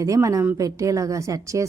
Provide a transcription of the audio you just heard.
మనం పెట్టేలాగా సెట్.